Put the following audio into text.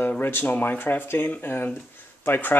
Original Minecraft game, and by